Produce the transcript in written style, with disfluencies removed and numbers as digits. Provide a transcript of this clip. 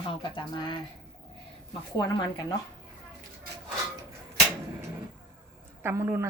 เฮาก็จะมาคั่วน้ำมันกั๋นเนาะ ตำมะนุนนะ